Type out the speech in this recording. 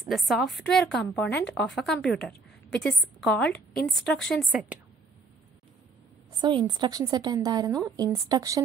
The software component of a computer, which is called instruction set. So instruction set എന്തായിരുന്നു? Instruction.